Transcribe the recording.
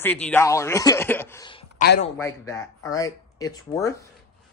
$50. I don't like that, all right? It's worth